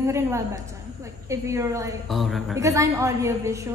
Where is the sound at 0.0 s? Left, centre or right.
Centre.